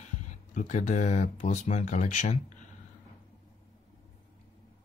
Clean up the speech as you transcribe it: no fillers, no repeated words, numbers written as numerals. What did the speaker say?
Look at the Postman collection.